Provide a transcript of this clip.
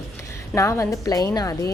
நான் வந்து ப்ளைனாக அதே.